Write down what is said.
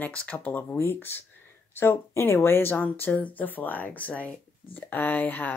Next couple of weeks. So anyways, on to the flags. I have.